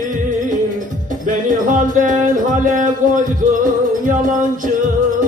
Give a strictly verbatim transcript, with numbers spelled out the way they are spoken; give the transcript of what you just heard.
Beni halden hale koydun yalancı.